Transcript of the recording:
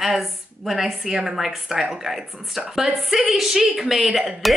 as when I see them in like style guides and stuff. But City Chic made